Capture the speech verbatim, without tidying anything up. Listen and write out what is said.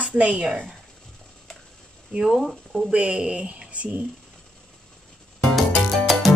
Last layer. Yung ube. See?